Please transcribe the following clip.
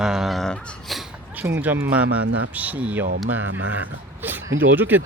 충전마마 납시요 마마. 근데 어저께.